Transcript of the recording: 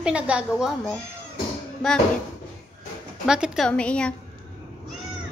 Pinagagawa mo? Bakit? Bakit ka umiiyak?